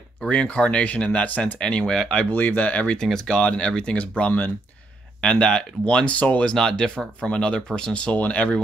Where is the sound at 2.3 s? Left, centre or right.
Left.